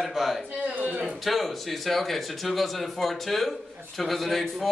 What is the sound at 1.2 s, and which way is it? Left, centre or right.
A man's voice, centre.